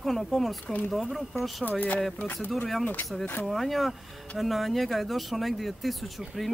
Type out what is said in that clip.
Zakon o pomorskom dobru prošao je proceduru javnog savjetovanja, na njega je došlo negdje 1000 primjedbi.